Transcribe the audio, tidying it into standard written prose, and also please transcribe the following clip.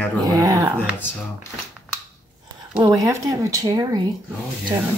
Or whatever for that, so. Well, we have to have a cherry. Oh, yeah.